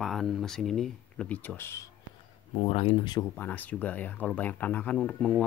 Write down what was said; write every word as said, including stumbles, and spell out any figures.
Mesin ini lebih jos, mengurangi suhu panas juga ya. Kalau banyak tanah kan untuk menguap.